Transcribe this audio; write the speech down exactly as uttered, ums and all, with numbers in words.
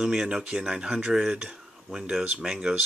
Lumia Nokia nine hundred, Windows Mango.